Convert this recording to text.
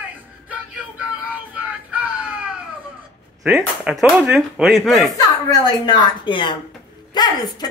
See? I told you. What do you think? That's not really not him. That is.